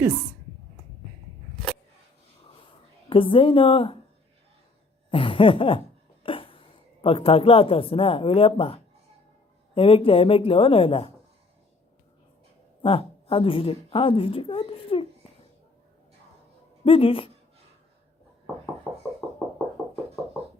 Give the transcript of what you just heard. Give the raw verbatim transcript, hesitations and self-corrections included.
Kız. Kız Zeyno. Bak takla atarsın ha. Öyle yapma. Emekle emekle o ne öyle. Ha, ha düşecek. Ha düşecek. Ha düşecek. Bir düş.